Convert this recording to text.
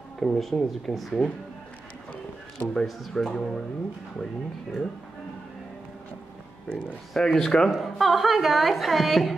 Commission, as you can see. Some bases ready already, waiting here. Very nice. Hey, Agnieszka. Oh, hi guys, hey.